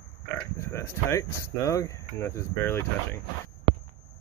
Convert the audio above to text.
All right, so that's tight, snug, and that's just barely touching.